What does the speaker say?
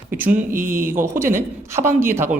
이거 호재는 하반기에 다가올.